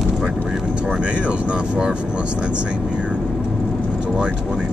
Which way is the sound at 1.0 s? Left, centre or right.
Centre.